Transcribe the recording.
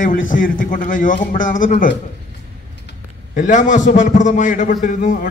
വിളിച്ചു ഇരുത്തിക്കൊണ്ടുള്ള യോഗം ഇവിടെ നടന്നിട്ടുണ്ട്. എല്ലാ മാസവും ഫലപ്രദമായി ഇടപെട്ടിരുന്നു.